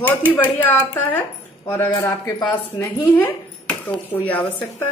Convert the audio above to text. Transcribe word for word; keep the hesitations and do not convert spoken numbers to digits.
बहुत ही बढ़िया आता है। और अगर आपके पास नहीं है तो कोई आवश्यकता।